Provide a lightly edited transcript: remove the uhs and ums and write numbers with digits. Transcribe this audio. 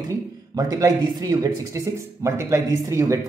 Multiply these three, you get 66. Multiply these three, you get